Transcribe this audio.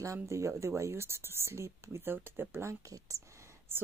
They were used to sleep without the blanket. So.